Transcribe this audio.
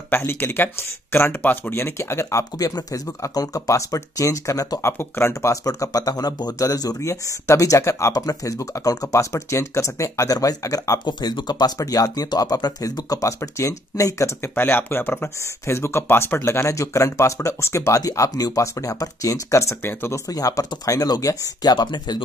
पहले क्या लिखा है, करंट पासवर्ड, यानी कि अगर आपको भी अपने फेसबुक अकाउंट का पासवर्ड चेंज करना है तो आपको करंट पासवर्ड का पता होना बहुत ज्यादा जरूरी है, तभी जाकर आप अपना फेसबुक अकाउंट का पासवर्ड चेंज कर सकते हैं। अदरवाइज अगर आपको फेसबुक का पासवर्ड याद नहीं है तो आप अपना फेसबुक का पासवर्ड चेंज नहीं कर सकते। पहले आपको यहाँ पर अपना फेसबुक का पासवर्ड लगाना है, जो करंट पासवर्ड है, उसके बाद ही आप न्यू पासवर्ड यहाँ पर चेंज कर सकते हैं। तो दोस्तों यहाँ पर तो फाइनल हो गया कि आप अपने फेसबुक